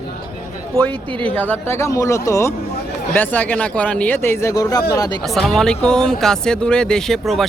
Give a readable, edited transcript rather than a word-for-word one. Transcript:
35,000 টাকা মূলত বেচা কেনা করা নিয়ে। এই যে গরুটা আপনারা দেখ। আসসালামু আলাইকুম, কাছে দূরে দেশে প্রবাসী।